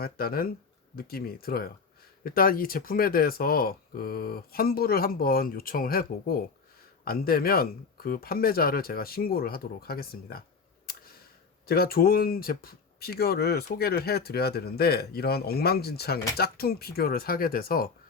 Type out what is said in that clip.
했다는 느낌이 들어요. 일단 이 제품에 대해서 그 환불을 한번 요청을 해보고 안 되면 그 판매자를 제가 신고를 하도록 하겠습니다. 제가 좋은 제품 피규어를 소개를 해 드려야 되는데 이런 엉망진창의 짝퉁 피규어를 사게 돼서.